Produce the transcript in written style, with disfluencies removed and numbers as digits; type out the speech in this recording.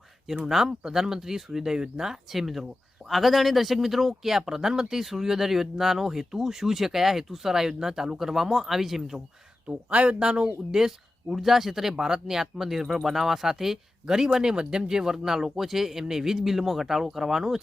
જેનું નામ પ્રધાનમંત્રી સૂર્યોદય યોજના છે મિત્રો. આગળ જાણીએ દર્શક મિત્રો કે આ પ્રધાનમંત્રી સૂર્યોદય યોજનાનો હેતુ શું છે, કયા હેતુસર આ યોજના ચાલુ કરવામાં આવી છે મિત્રો. તો આ યોજનાનો ઉદ્દેશ ઉર્જા ક્ષેત્રે ભારતને આત્મનિર્ભર બનાવવા સાથે ગરીબ અને મધ્યમ જે વર્ગના લોકો છે એમને વીજ બિલમાં ઘટાડો કરવાનો.